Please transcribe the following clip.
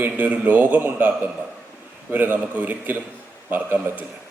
വേണ്ടി ഒരു ലോകമുണ്ടാക്കുന്ന ഇവരെ നമുക്ക് ഒരിക്കലും മറക്കാൻ പറ്റില്ല.